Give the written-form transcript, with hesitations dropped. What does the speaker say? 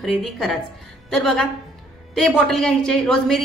खरेदी कराच. तर बघा, ते बॉटल घ्यायचे, रोजमेरी.